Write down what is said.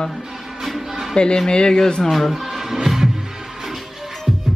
El emeği göz nuru.